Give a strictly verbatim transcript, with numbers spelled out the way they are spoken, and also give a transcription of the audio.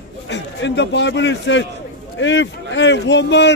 In the Bible it says, if a woman